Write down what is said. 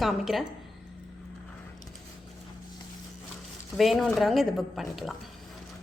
காமிக்கிறேன். வேணுன்றவங்க இதை புக் பண்ணிக்கலாம்.